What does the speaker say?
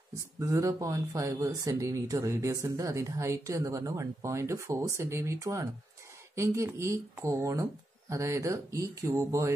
0.5 centimetre radius ഉണ്ട്. അതിന്റെ height എന്ന് പറഞ്ഞാൽ 1.4 സെന്റിമീറ്റർ ആണ്. എങ്കിൽ ഈ കോണും, അതായത് ഈ ക്യൂബോയിഡ്.